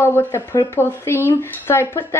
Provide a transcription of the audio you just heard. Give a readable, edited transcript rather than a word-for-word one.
With the purple theme. So I put